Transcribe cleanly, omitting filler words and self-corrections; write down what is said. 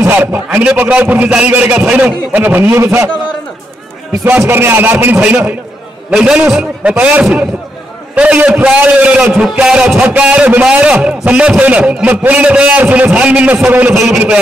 अनुसार हामीले पक्राउ पूर्जी जारी गरेका छैनौँ भनेर भनिएको छ। विश्वास गर्ने आधार पनि छैन। लैजानुस्, म तयार छु। तर यो ट्रायल गरेर झुक्क्याएर छक्काएर घुमाएर सम्भव छैन। म बोलिन तयार छु, म छानबिनमा सघाउन जहिले पनि तयार।